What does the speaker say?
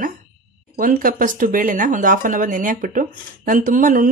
1 ಕಪ್ಪಷ್ಟು ಬೇಳೆನ ಒಂದು half an hour ನೆನೆ ಹಾಕ್ಬಿಟ್ಟು ನಾನು ತುಂಬ.